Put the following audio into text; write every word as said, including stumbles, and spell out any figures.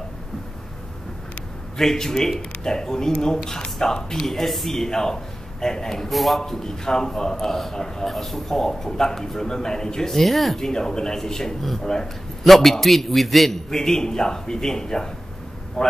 Graduate that only know Pascal, P A S C A L, and, and grow up to become a, a, a, a so-called product development managers Yeah. within the organization. Mm. All right. Not between, within. Within, yeah, within, yeah. All right.